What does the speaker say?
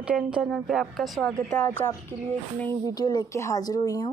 Ten channel पे आपका स्वागत है। आज आपके लिए एक नई वीडियो लेके हाजिर हुई हूँ।